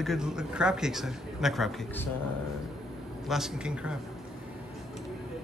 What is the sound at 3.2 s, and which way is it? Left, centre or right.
Speech, centre.